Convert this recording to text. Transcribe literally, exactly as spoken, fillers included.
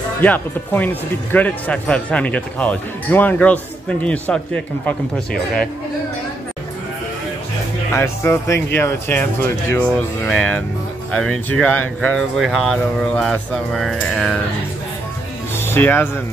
Yeah, but the point is to be good at sex by the time you get to college. You want girls thinking you suck dick and fucking pussy, okay? I still think you have a chance with Jules, man. I mean, she got incredibly hot over last summer, and she hasn't.